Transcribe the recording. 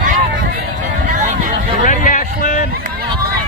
You ready, Ashlyn?